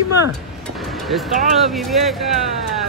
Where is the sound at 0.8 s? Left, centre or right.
Centre.